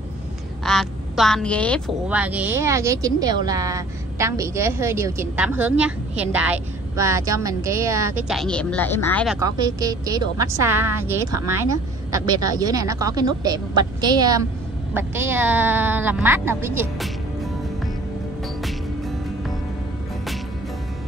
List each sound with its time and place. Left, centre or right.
0.7 s speech: centre
9.4 s speech: centre
18.6 s music: centre